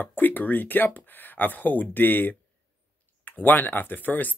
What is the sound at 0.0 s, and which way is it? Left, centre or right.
Speech, left.